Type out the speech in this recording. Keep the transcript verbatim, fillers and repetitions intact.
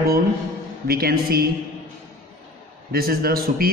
Bone, we can see this is the superior.